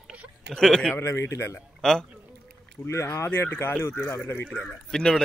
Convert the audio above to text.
അവരുടെ വീട്ടിലല്ല. പുള്ളി ആദ്യമായിട്ട് കാല് കുത്തിയത് അവരുടെ വീട്ടിലല്ല. പിന്നെ.